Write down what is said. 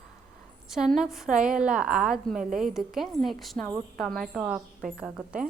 ಚೆನ್ನಾಗಿ ಫ್ರೈ ಎಲ್ಲ ಆದಮೇಲೆ ಇದಕ್ಕೆ ನೆಕ್ಸ್ಟ್ ನಾವು ಟೊಮೆಟೊ ಹಾಕಬೇಕಾಗುತ್ತೆ.